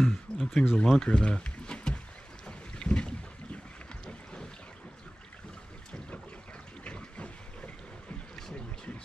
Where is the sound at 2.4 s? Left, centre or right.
Centre.